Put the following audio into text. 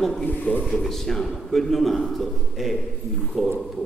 Il corpo che siamo. Quel neonato è il corpo.